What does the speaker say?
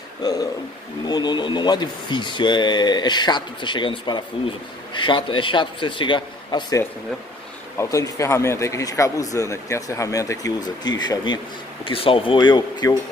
Não é difícil, é chato pra você chegar nos parafusos, é chato pra você chegar a acesso, entendeu? Olha o tanto de ferramenta aí que a gente acaba usando, aqui tem a ferramenta que usa aqui, chavinha, o que salvou eu, que eu